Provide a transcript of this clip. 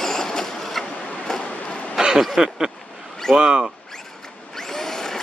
Wow.